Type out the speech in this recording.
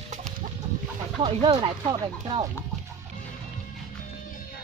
តែថតអីលើណៃថតតែក្រោម។